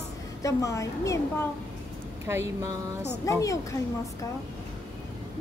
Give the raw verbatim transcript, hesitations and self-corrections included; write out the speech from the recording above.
じゃあ买面包。買います。何を買いますか？